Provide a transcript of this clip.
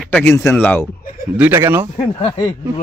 একটা কিনছেন লাউ, দুইটা কেন?